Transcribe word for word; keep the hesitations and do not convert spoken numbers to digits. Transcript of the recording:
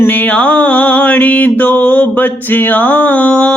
نیانی دو بچیاں۔